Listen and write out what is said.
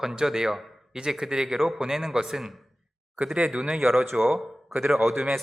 건져내어 이제 그들에게로 보내는 것은 그들의 눈을 열어주어 그들을 어둠에